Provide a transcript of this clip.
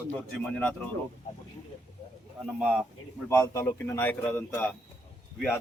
G ಮಂಜುನಾಥ್ರವರು, ನಮ್ಮ ಮುಳಬಾಗಿಲು ತಾಲೂಕಿನ ನಾಯಕರಾದಂಥ V.